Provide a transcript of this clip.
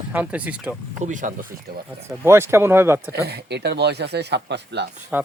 শান্তশিষ্ট। খুবই শান্তশিষ্ট বাচ্চা। আচ্ছা, বয়স কেমন হয় বাচ্চাটা? এটার বয়স আছে 7 মাস প্লাস। 7।